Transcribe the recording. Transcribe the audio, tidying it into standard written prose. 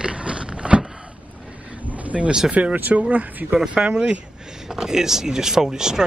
Thing with Cefira Tourer, if you've got a family, is you just fold it straight.